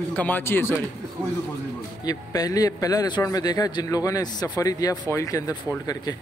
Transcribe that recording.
कमाची है, सॉरी। ये पहला रेस्टोरेंट में देखा है जिन लोगों ने सफरी दिया फॉइल के अंदर फोल्ड करके।